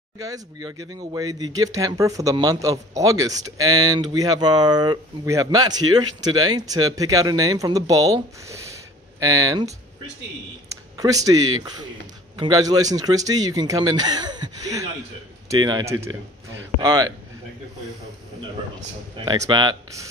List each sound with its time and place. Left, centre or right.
0.2 s speech: centre
10.7 s a sound: centre
12.4 s speech: centre
19.2 s speech: centre